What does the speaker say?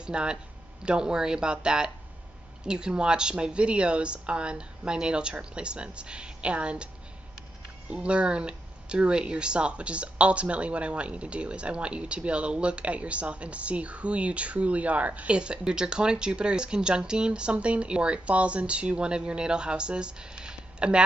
If not, don't worry about that. You can watch my videos on my natal chart placements and learn through it yourself, which is ultimately what I want you to do, is I want you to be able to look at yourself and see who you truly are. If your draconic Jupiter is conjuncting something or it falls into one of your natal houses, imagine